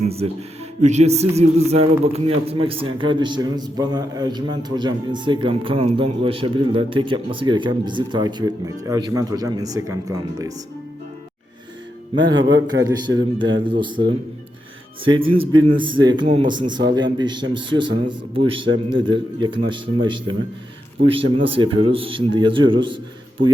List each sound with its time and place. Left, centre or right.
0.0 s a man's voice: right
12.5 s a man's voice: right
12.8 s a man's voice: centre
21.0 s a man's voice: right
21.3 s a man's voice: right